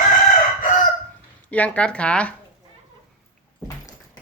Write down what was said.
ยังกัดขา